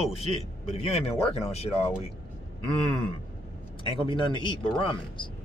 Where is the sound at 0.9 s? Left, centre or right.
Left.